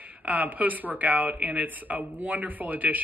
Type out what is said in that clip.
post-workout, and it's a wonderful addition.